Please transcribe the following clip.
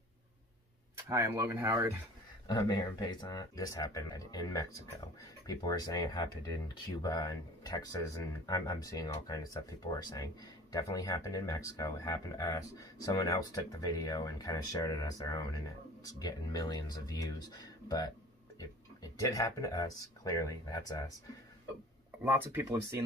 Hi, I'm Logan Howard. I'm Aaron Payson. This happened in Mexico. People were saying it happened in Cuba and Texas, and I'm seeing all kinds of stuff people were saying. Definitely happened in Mexico. It happened to us. Someone else took the video and kind of shared it as their own, and it's getting millions of views. But it did happen to us. Clearly, that's us. Lots of people have seen